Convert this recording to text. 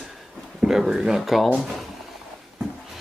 Whatever you're going to call them.